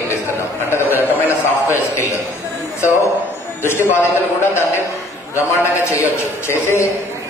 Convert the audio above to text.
ఇస్తున్నాం. అంటే అది ఒక రకమైన software skill. So దృష్టి బాధితులు కూడా దాన్ని బ్రహ్మాండంగా చేయొచ్చు. చేసి.